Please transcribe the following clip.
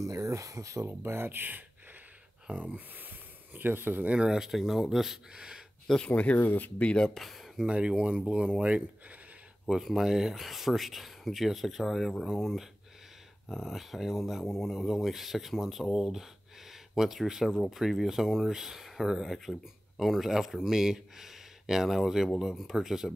There, this little batch. Just as an interesting note, this one here, this beat up 91 blue and white, was my first GSXR I ever owned. I owned that one when it was only 6 months old. Went through several previous owners, or actually owners after me, and I was able to purchase it.